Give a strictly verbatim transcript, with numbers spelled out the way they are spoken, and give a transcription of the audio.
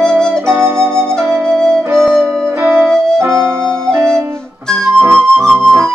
(no speech)